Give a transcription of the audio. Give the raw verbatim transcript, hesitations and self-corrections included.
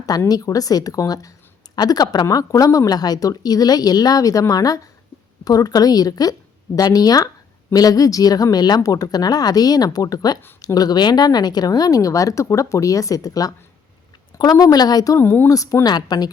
தண்ணி கூட சேர்த்துக்கோங்க. அதுக்கப்புறமா குழம்பு மிளகாய்த்தூள். இதில் எல்லா விதமான பொருட்களும் இருக்குது. தனியா, மிளகு, ஜீரகம் எல்லாம் போட்டிருக்கனால அதையே நான் போட்டுக்குவேன். உங்களுக்கு வேண்டான்னு நினைக்கிறவங்க நீங்கள் வறுத்து கூட பொடியாக சேர்த்துக்கலாம். குழம்பு மிளகாய்த்தூள் மூணு ஸ்பூன் ஆட் பண்ணிக்கோங்க.